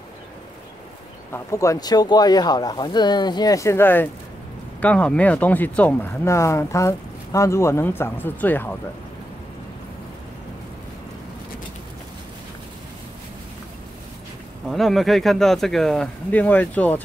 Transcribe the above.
啊，不管秋瓜也好啦，反正因为现在刚好没有东西种嘛，那它如果能长是最好的。啊，那我们可以看到这个另外一座。